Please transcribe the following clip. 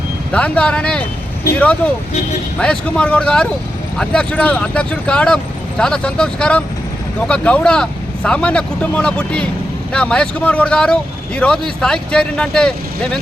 దాని ద్వారానే ఈరోజు మహేష్ కుమార్ గౌడ్ గారు అధ్యక్షుడు కావడం చాలా సంతోషకరం. ఒక గౌడ సామాన్య కుటుంబంలో పుట్టి నా మహేష్ కుమార్ గౌడ్ గారు ఈరోజు ఈ స్థాయికి చేరిందంటే మేము.